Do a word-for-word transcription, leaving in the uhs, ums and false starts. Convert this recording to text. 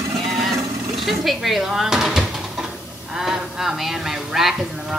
And it shouldn't take very long. Um, oh man, my rack is in the wrong